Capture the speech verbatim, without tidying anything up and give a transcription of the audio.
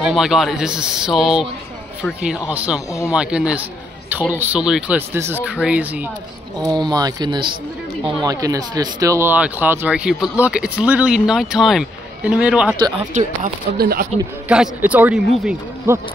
Oh my god, this is so freaking awesome. Oh my goodness. Total solar eclipse. This is crazy. Oh my goodness. Oh my goodness. There's still a lot of clouds right here, but look, it's literally nighttime in the middle after after after, after the afternoon. Guys, it's already moving. Look.